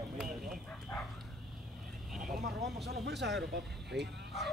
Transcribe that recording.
Estamos robando son los mensajeros, papi. Sí.